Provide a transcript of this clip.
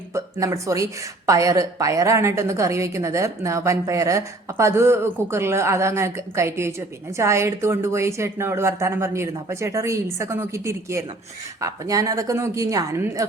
നമ്മുടെ പയറാണ് കേട്ടോ ഒന്ന് കറി വെക്കുന്നത്, വൻപയർ. അപ്പം അത് കുക്കറിൽ അതങ്ങനെ കയറ്റി വെച്ചു. പിന്നെ ചായ എടുത്ത് കൊണ്ടുപോയി ചേട്ടനോട് വർത്താനം പറഞ്ഞിരുന്നു. അപ്പോൾ ചേട്ടൻ റീൽസൊക്കെ നോക്കിയിട്ടിരിക്കുകയായിരുന്നു. അപ്പം ഞാനതൊക്കെ നോക്കി, ഞാനും.